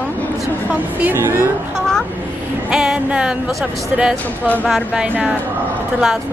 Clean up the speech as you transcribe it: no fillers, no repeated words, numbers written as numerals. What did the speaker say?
Iets van 4 uur gehad. En was even stress, want we waren bijna te laat voor.